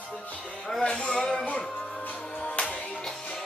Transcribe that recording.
Vai, muro, vai, muro.